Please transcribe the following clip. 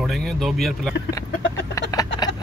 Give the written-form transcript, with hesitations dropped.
छोड़ेंगे, दो बियर पिला।